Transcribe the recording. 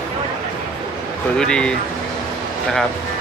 สวยดูดี นะครับ